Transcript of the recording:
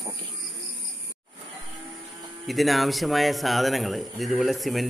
Okay. ഇതിനാവശ്യമായ സാധനങ്ങൾ ഇതുപോലെ സിമെൻറ്റ്.